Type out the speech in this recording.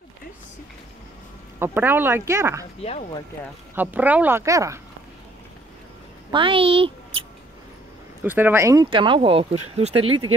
Það brjálað að gera. Það brjálað að gera. Bye. Þú veist, þeir hafa engan áhuga á okkur. Þú veist, þeir líta ekki.